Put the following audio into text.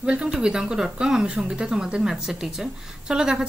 Welcome to Bidanko.com. আমি সঙ্গীতা, তোমাদের ম্যাথসের teacher. চলো দেখা।